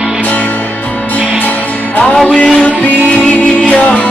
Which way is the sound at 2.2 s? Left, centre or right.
Left.